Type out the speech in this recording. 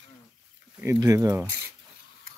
ଏ ଧୋଇଦେବା।